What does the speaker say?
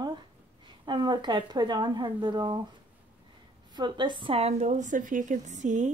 And look, I put on her little footless sandals, if you could see.